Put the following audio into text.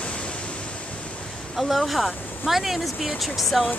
Aloha. My name is Beatrix Sullivan.